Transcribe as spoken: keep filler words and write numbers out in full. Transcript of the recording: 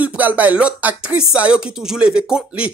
Pral bay lòt aktris sa yo ki toujou leve kont li.